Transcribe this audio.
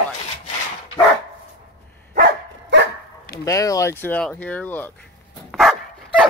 And Bear likes it out here, look.